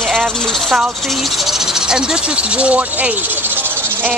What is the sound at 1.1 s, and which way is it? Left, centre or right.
Speech, centre.